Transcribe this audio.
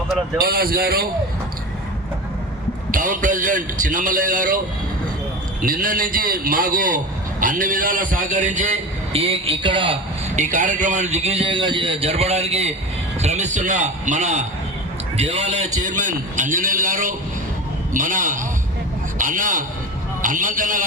దేవదాస్ గారు, town president Chinnamallaiah గారు నిన్న నుంచి మాకు అన్ని విధాలా సహకరించి ఇక్కడ ఈ కార్యక్రమాన్ని దిగ్విజయంగా జరపడానికి శ్రమిస్తున్న మన దేవాలయ చైర్మన్ ఆంజనేయులు గారు, మన అన్న హనుమంతన్న.